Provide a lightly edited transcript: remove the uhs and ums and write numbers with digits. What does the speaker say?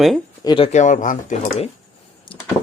এটাকে আমার ভাঙতে হবে।